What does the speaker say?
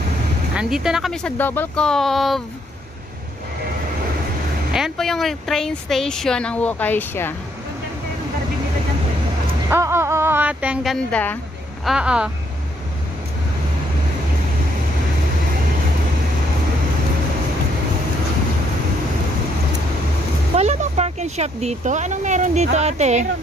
Andito na kami sa Double Cove. Ayan po yung train station ng Wukaisha. Oo, ate, ang ganda. Oo. Wala bang parking shop dito? Anong meron dito, ate?